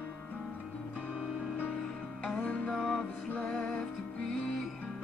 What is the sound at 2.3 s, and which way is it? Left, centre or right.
Music, left.